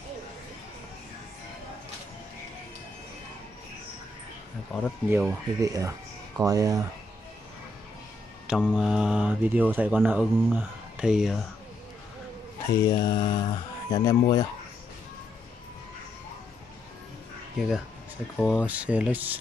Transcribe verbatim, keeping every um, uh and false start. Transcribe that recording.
Có rất nhiều quý vị coi trong video thấy con nào ưng thì thì nhắn em mua nha. Kia kìa, Seiko Select.